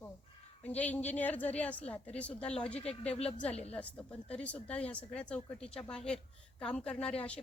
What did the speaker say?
हो, म्हणजे इंजिनियर जरी असला तरी सुद्धा लॉजिक एक डेव्हलप झालेलं असतं, पण तरी सुद्धा ह्या सगळ्या चौकटीच्या बाहेर काम करणारे असे.